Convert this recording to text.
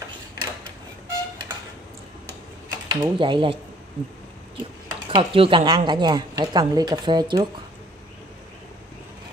Ngủ dậy là không, chưa cần ăn cả nhà, phải cần ly cà phê trước.